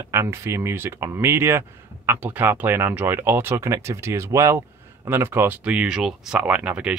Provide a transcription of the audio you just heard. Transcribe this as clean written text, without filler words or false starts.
and for your music on media, Apple CarPlay and Android Auto connectivity as well, and then of course the usual satellite navigation.